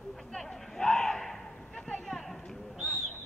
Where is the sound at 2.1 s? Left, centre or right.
Centre.